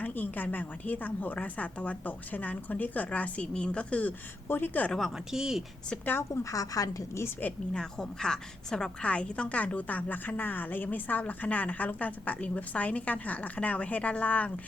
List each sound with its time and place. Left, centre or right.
0.0 s a woman's voice: left
4.4 s a woman's voice: left
4.9 s a woman's voice: centre
5.1 s speech: centre
6.3 s a woman's voice: left
7.7 s a woman's voice: centre